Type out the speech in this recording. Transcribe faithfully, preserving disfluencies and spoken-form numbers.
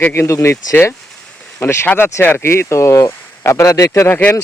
কিন্তু নিচ্ছে, মানে সাজাচ্ছে আর কি। তো আপনারা দেখতে থাকেন।